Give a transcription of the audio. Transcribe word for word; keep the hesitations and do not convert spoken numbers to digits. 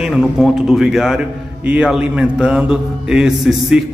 No Conto do Vigário e alimentando esse círculo.